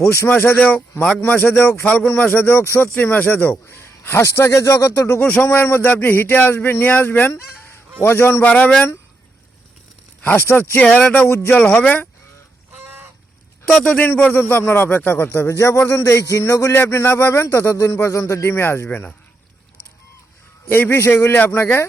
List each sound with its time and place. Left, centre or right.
0.0 s a man's voice: left
1.8 s a man's voice: centre
3.5 s speech: left
5.2 s a man's voice: left
8.4 s a man's voice: centre
10.2 s speech: left
10.9 s a man's voice: centre
13.7 s a man's voice: centre; by 18.9 s left
18.9 s a man's voice: left
20.7 s speech: left